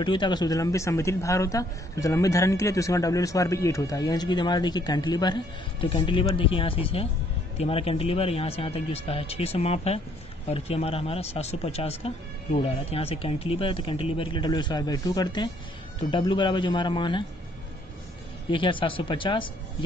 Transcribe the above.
होता है। अगर शुद्ध लंबित सममितित भार होता शुद्ध लंबित धरन के लिए तो उसमें WL square by 8 होता है। यहाँ चूँकि हमारा देखिए कैंटिलीवर है, तो कैंटिलीवर देखिए यहाँ से है, तो हमारा कैंटिलीवर यहाँ से यहाँ तक जो इसका है 600 माप है और फिर हमारा 750 का लोड आ रहा है। तो यहाँ से कैंटिलीवर है, तो कैंटिलीवर के लिए WL square by 2 करते हैं। तो W बराबर जो हमारा मान है 1750।